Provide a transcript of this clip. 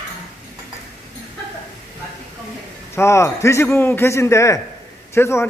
자, 드시고 계신데 죄송한.